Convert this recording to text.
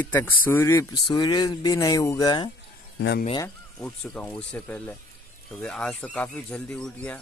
तक सूर्य भी नहीं उगा है ना, मैं उठ चुका हूँ उससे पहले, क्योंकि आज तो काफ़ी जल्दी उठ गया।